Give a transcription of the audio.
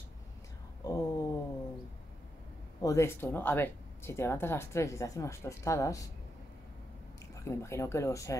O de esto, ¿no? A ver, si te levantas a las 3 y te hacen unas tostadas, porque me imagino que los